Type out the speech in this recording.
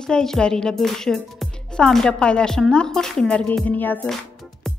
İzləyiciləri ilə bölüşüb. Samirə paylaşımına xoş günlər qeydini yazıb.